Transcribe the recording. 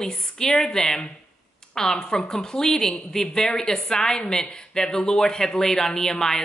Scare them from completing the very assignment that the Lord had laid on Nehemiah's